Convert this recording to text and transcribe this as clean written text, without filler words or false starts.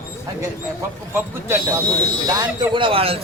అంటే పప్పు గుత్తి అంటారు, దాంతో కూడా వాడాల్సి.